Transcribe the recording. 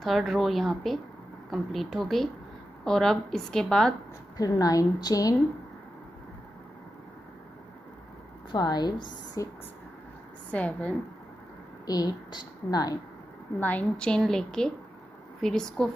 Third row यहाँ पे complete हो गई। और अब इसके बाद फिर 9 chain, 5 6 7 8 9, 9 chain लेके फिर इसको।